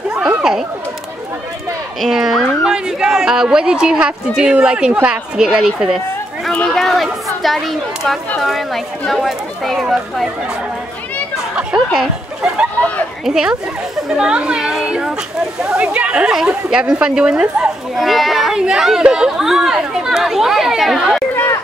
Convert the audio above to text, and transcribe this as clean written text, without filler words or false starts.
Okay. And what did you have to do, like, in class to get ready for this? We gotta, like, study buckthorn, like, know what they look like and all that. Okay. Anything else? No. Okay. You having fun doing this? Yeah.